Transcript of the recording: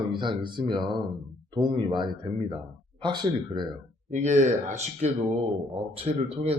이상 있으면 도움이 많이 됩니다. 확실히 그래요. 이게 아쉽게도 업체를 통해서.